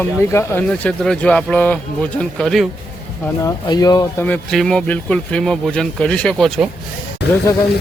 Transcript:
અંબિકા અન્ન ક્ષેત્ર જો આપણે ભોજન કર્યું અને અહીંયા તમે ફ્રીમાં, બિલકુલ ફ્રીમાં ભોજન કરી શકો છો. જોઈ શકો.